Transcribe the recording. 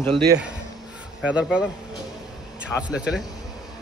जल्दी है, पैदल पैदल छाछ ले चले।